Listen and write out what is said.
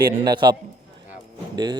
ด่นนะครับ เด้